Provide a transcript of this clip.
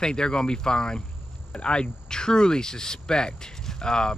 Think they're gonna be fine. I truly suspect